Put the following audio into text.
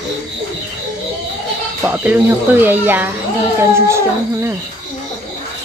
Bỏ cái luôn nhau cười già cho cho xuống nè.